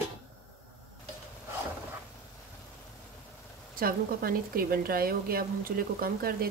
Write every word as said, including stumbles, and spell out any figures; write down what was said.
चावलों का पानी तकरीबन ड्राई हो गया। अब हम चूल्हे को कम कर देते।